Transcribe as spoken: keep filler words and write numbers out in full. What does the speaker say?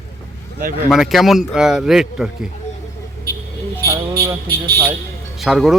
মানে কেমন রেট আর কি? এই সাড়ে গরু তিনশো ষাট। ষাঁড় গরু।